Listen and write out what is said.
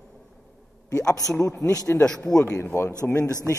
Die absolut nicht in der Spur gehen wollen, zumindest nicht.